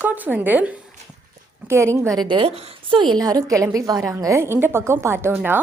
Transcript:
வந்து கேரிங் வருது. ஸோ எல்லாரும் கிளம்பி வராங்க. இந்த பக்கம் பார்த்தோன்னா.